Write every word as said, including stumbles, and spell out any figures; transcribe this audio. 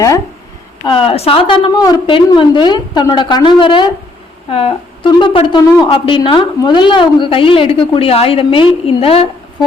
சாதாரணமாக ஒரு பெண் வந்து தன்னோட கணவரை துன்பப்படுத்தணும் அப்படின்னா முதல்ல அவங்க கையில் எடுக்கக்கூடிய ஆயுதமே இந்த.